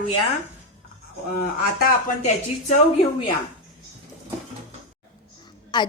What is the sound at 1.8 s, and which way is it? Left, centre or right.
Speech, left.